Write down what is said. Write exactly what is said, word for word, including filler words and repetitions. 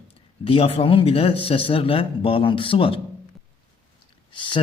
Diyaframın bile seslerle bağlantısı var.